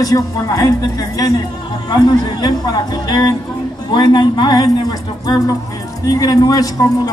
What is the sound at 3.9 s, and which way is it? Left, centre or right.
A woman's voice, left.